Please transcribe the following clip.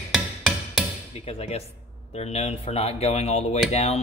Because I guess they're known for not going all the way down.